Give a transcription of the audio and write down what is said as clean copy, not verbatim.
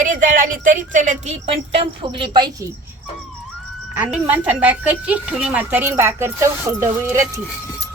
तरी जळाली तरी चलती, पण टम फुगली पाहिजे. आणि माणसानं बाय कच्चीच ठुली म्हातारीन भाकर चौखून ढवळी रती.